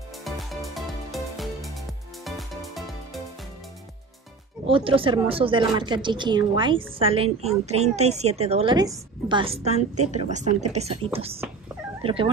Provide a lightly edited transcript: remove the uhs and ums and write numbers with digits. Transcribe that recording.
Otros hermosos de la marca DKNY salen en $37. Bastante, pero bastante pesaditos. Pero qué